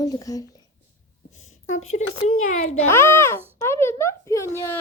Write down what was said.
Oldu kalp? Hapşurasım geldi. Aa, abi ne yapıyorsun ya?